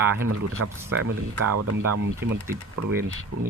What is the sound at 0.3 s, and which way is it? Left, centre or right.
Speech, right.